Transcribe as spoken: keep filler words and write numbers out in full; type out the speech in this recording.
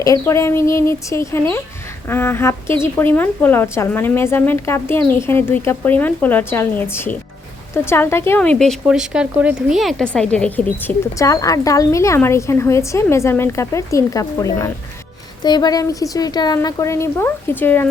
এরপরে আমি নিয়ে নিচ্ছি এখানে হাফ কেজি পরিমাণ পোলাওর চাল, মানে মেজারমেন্ট কাপ দিয়ে আমি এখানে দুই কাপ পরিমাণ পোলাওর চাল নিয়েছি। তো চালটাকেও আমি বেশ পরিষ্কার করে ধুয়ে একটা সাইডে রেখে দিচ্ছি। তো চাল আর ডাল মিলে আমার এখানে হয়েছে মেজারমেন্ট কাপের তিন কাপ পরিমাণ। তো এবারে আমি খিচুড়িটা রান্না করে নিব। খিচুড়ি রান্না।